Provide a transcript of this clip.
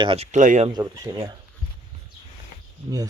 Jechać klejem, żeby to się nie